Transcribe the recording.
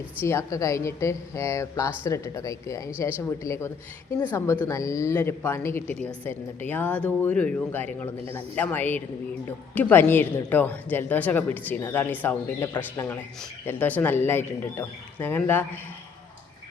തിരിച്ച് ഒക്കെ കഴിഞ്ഞിട്ട് പ്ലാസ്റ്റർ ഇട്ടിട്ടോ കൈക്ക്. അതിന് ശേഷം വീട്ടിലേക്ക് വന്ന്. ഇന്ന് സംഭവത്ത് നല്ലൊരു പണി കിട്ടിയ ദിവസമായിരുന്നു കേട്ടോ. യാതൊരു ഒഴിവും കാര്യങ്ങളൊന്നുമില്ല. നല്ല മഴയായിരുന്നു. വീണ്ടും എനിക്ക് പനിയായിരുന്നു കേട്ടോ. ജലദോഷമൊക്കെ പിടിച്ചിരുന്നു. അതാണ് ഈ സൗണ്ടിന്റെ പ്രശ്നങ്ങളെ. ജലദോഷം നല്ലതായിട്ടുണ്ട് കേട്ടോ. അങ്ങനെ എന്താ.